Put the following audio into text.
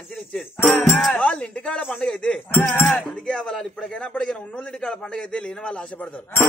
ఇచ్చేది. వాళ్ళ ఇంటికాడ పండుగ అయితే అందుకే వాళ్ళు ఇప్పటికైనా అప్పటికైనా ఉన్నోళ్ళ ఇంటికాడ పండుగ అయితే లేని వాళ్ళు ఆశపడతారు.